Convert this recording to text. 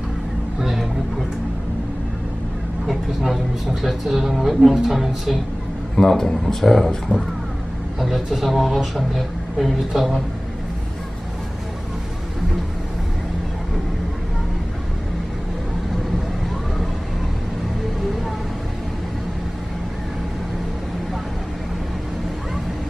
Die Brücke sind also müssen letztes Jahr dann gemacht haben in See. Nein, den haben sie heuer ausgemacht. Dann letztes Jahr war auch schon der, wie wir da waren.